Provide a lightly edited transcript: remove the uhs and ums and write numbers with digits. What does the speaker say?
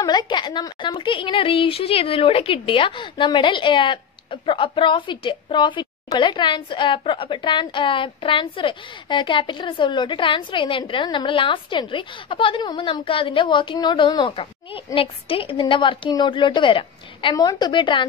നമുക്ക് ഇങ്ങനെ റീഇഷ്യൂ ചെയ്തതിലൂടെ കിട്ടിയ നമ്മുടെ profit transfer capital റിസർവിലോട്ട് transfer ചെയ്യുന്ന എൻട്രിയാണ് നമ്മുടെ ലാസ്റ്റ് എൻട്രി. അപ്പോൾ അതിനു മുമ്പ് നമുക്ക് അതിന്റെ വർക്കിംഗ് നോട്ട് ഒന്ന് നോക്കാം. ഇനി നെക്സ്റ്റ് ഇതിന്റെ വർക്കിംഗ് നോട്ടിലോട്ട് വരാം. Amount to be